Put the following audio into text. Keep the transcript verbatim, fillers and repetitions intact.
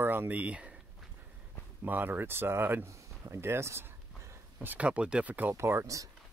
On the moderate side, I guess. There's a couple of difficult parts.